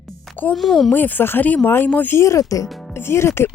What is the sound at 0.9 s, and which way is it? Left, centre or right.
Speech, left.